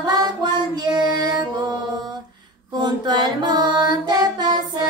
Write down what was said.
Juan Diego, junto al monte.